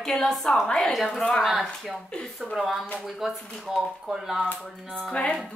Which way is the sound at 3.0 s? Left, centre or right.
Centre.